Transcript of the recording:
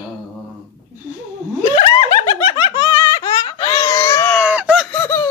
(no speech)